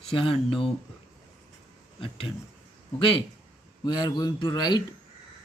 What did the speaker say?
96, 98. Okay, we are going to write.